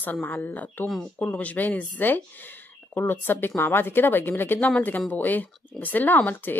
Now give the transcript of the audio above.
مع الثوم كله مش باين إزاي، كله اتسبك مع بعض كده، بقت جميلة جدا. عملت جنبه إيه بسلة، وعملت.